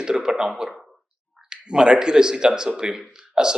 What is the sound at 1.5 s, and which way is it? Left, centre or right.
Speech, centre.